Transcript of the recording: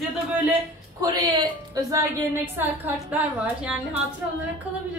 Ya da böyle Kore'ye özel geleneksel kartlar var. Yani hatıra olarak kalabilir.